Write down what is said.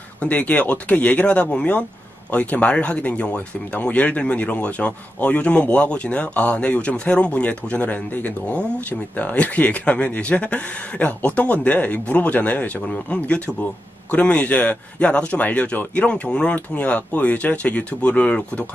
근데 이게 어떻게 얘기를 하다 보면 이렇게 말을 하게 된 경우가 있습니다. 뭐 예를 들면 이런 거죠. 요즘은 뭐 하고 지내? 아, 내 요즘 새로운 분야에 도전을 했는데 이게 너무 재밌다. 이렇게 얘기를 하면 이제 야, 어떤 건데? 물어보잖아요. 이제 그러면 유튜브. 그러면 이제 야, 나도 좀 알려줘. 이런 경로를 통해 갖고 이제 제 유튜브를 구독.